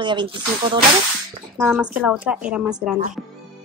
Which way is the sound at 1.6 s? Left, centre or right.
Centre.